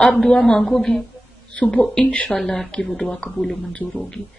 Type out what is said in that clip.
आप दुआ मांगोगे, सुबह इंशाअल्लाह आपकी वो दुआ कबूल और मंजूर होगी।